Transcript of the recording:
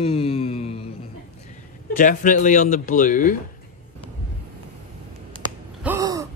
Definitely on the blue.